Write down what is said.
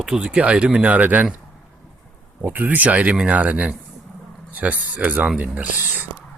32 ayrı minareden, 33 ayrı minareden ses ezan dinleriz.